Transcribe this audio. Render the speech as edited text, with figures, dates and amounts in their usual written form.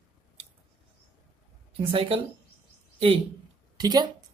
In cycle A, ठीक है।